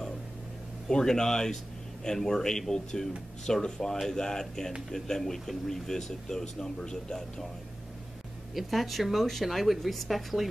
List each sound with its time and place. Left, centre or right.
0.8 s speech: centre
8.5 s a woman's voice: centre